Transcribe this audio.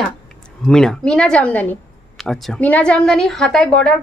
মিনা। মিনা জামদানি। আচ্ছা। মিনা জামদানি, হাতায় বর্ডার।